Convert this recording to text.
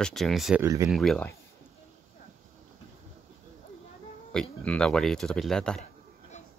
Første gang jeg ser ulv in real life. Oi, den der var de ute av bildet der.